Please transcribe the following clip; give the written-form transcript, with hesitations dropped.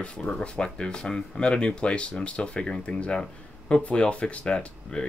reflective. I'm at a new place and I'm still figuring things out. Hopefully I'll fix that very